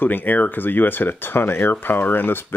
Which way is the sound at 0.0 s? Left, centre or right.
Left.